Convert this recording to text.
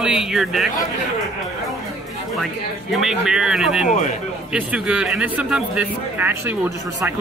Your deck, like you make Baronne and then it's too good, and then sometimes this actually will just recycle.